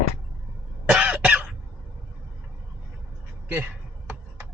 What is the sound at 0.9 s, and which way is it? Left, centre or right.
Cough, centre.